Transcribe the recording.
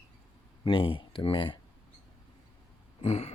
นี่ตัวแม่